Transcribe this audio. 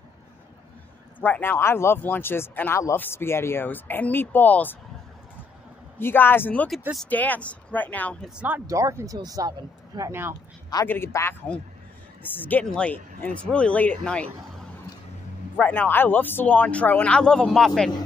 Right now, I love lunches and I love SpaghettiOs and meatballs. You guys, and look at this dance right now. It's not dark until 7 right now. I gotta get back home. This is getting late, and it's really late at night. Right now, I love cilantro, and I love a muffin.